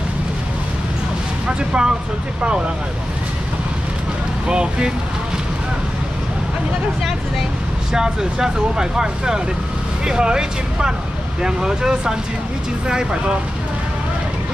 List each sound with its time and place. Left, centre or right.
1.7 s speech: centre
4.5 s speech: right
7.9 s speech: centre